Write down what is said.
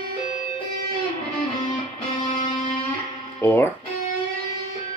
Or.